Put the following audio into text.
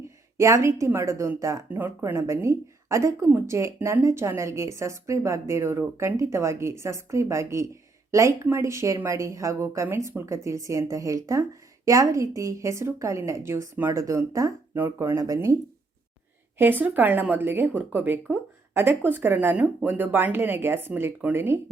ಯಾವ ರೀತಿ ಮಾಡೋದು ಅಂತ ನೋಡ್ಕೊಳ್ಳೋಣ ಬನ್ನಿ. ಅದಕ್ಕೂ ಮುಂಚೆ ನನ್ನ ಚಾನಲ್ಗೆ ಸಬ್ಸ್ಕ್ರೈಬ್ ಆಗದೇ ಇರೋರು ಖಂಡಿತವಾಗಿ ಸಬ್ಸ್ಕ್ರೈಬ್ ಆಗಿ, ಲೈಕ್ ಮಾಡಿ, ಶೇರ್ ಮಾಡಿ ಹಾಗೂ ಕಮೆಂಟ್ಸ್ ಮೂಲಕ ತಿಳಿಸಿ ಅಂತ ಹೇಳ್ತಾ, ಯಾವ ರೀತಿ ಹೆಸರು ಕಾಳಿನ ಜ್ಯೂಸ್ ಮಾಡೋದು ಅಂತ ನೋಡ್ಕೊಳ್ಳೋಣ ಬನ್ನಿ. ಹೆಸರು ಕಾಳನ್ನ ಮೊದಲಿಗೆ ಹುರ್ಕೋಬೇಕು. ಅದಕ್ಕೋಸ್ಕರ ನಾನು ಒಂದು ಬಾಣಲೆನ ಗ್ಯಾಸ್ ಮೇಲೆ ಇಟ್ಕೊಂಡಿನಿ.